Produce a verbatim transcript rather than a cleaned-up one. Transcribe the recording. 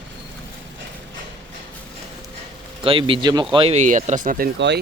Koy, video mo, Koy. I-atras natin, Koy.